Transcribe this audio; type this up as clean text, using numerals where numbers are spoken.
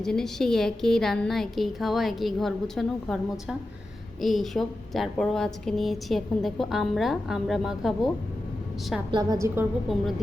সেই একই রান্না, একই খাওয়া, একই ঘর গোছানো, ঘর মোছা, এইসব। তারপরও আজকে নিয়েছি। এখন দেখো আমরা মাখাবো, শাপলা ভাজি করব, কুমড়ো।